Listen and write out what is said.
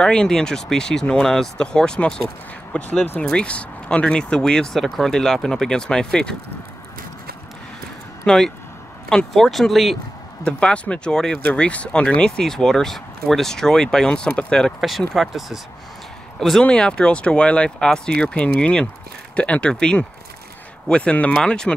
Very endangered species known as the horse mussel, which lives in reefs underneath the waves that are currently lapping up against my feet. Now, unfortunately, the vast majority of the reefs underneath these waters were destroyed by unsympathetic fishing practices. It was only after Ulster Wildlife asked the European Union to intervene within the management